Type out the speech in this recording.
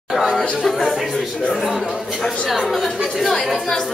No, это наш.